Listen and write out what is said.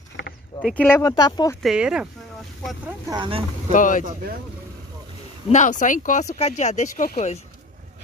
Tem que levantar a porteira. Eu acho que pode trancar, né? Pode. Não, só encosta o cadeado, deixa que eu coisa.